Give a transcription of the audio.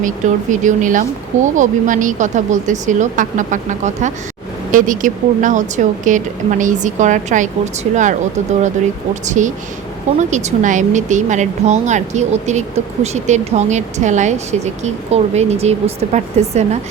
একটু ওর ভিডিও নিলাম। খুব অভিমানী কথা বলতেছিল, পাকনা পাকনা কথা। এদিকে পূর্ণা হচ্ছে ওকে মানে ইজি করার ট্রাই করছিল, আর ও তো দৌড়াদৌড়ি করছেই। কোনো কিছু না, এমনিতেই মানে ঢং আর কি, অতিরিক্ত খুশিতে ঢঙের ঠেলায় সে যে কি করবে নিজেই বুঝতে পারতেছে না।